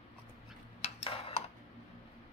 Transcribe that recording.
(no speech)